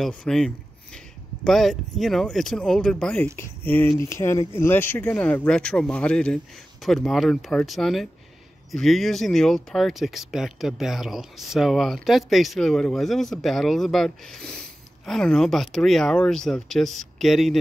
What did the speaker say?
Frame. But, you know, it's an older bike, and you can't, unless you're going to retromod it and put modern parts on it, if you're using the old parts, expect a battle. So that's basically what it was. It was a battle. It was about, I don't know, about 3 hours of just getting